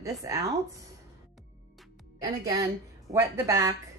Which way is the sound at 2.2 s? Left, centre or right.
Centre.